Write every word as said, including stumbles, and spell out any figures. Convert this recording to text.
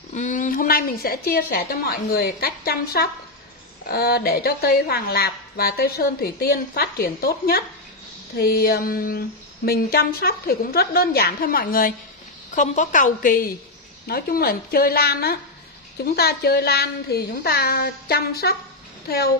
Uhm, hôm nay mình sẽ chia sẻ cho mọi người cách chăm sóc để cho cây hoàng lạp và cây sơn thủy tiên phát triển tốt nhất. Thì um, mình chăm sóc thì cũng rất đơn giản thôi mọi người, không có cầu kỳ. Nói chung là chơi lan á, chúng ta chơi lan thì chúng ta chăm sóc theo.